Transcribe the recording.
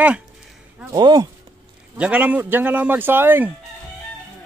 Oh, diyan ka lang magsaing.